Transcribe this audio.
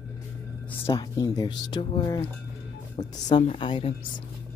Stocking their store with summer items.